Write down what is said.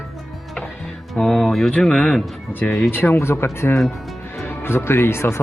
요즘은 이제 일체형 부속 같은 부속들이 있어서.